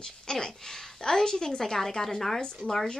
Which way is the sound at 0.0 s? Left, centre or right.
Left.